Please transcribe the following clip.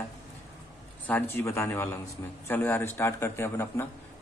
सारी चीज़ बताने वाला हूँ इसमें। चलो यार स्टार्ट करते हैं अपना अपना।